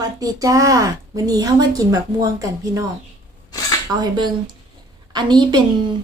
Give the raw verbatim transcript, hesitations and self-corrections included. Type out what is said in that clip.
วัสดีจ้ามื้อนี้เฮามากินบักม่วงกันพี่น้อง เอาให้เบิ่ง อันนี้เป็น